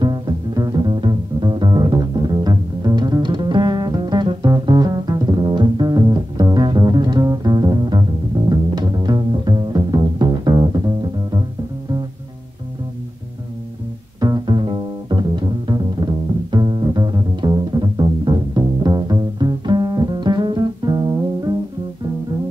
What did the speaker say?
(no speech)